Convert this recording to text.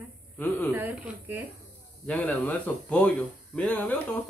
Saber por qué. Ya en el almuerzo, pollo. Miren, amigos, estamos